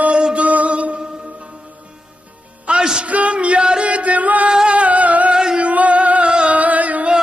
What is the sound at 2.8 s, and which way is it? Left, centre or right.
Music, right.